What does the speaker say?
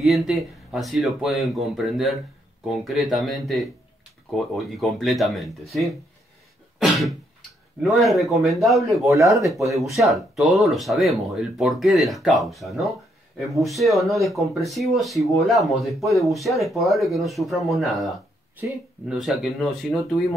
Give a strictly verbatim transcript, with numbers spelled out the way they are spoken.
Siguiente, así lo pueden comprender concretamente y completamente, ¿sí? No es recomendable volar después de bucear, todos lo sabemos, el porqué de las causas, ¿no? En buceo no descompresivo, si volamos después de bucear es probable que no suframos nada, ¿sí? O sea que no, si no tuvimos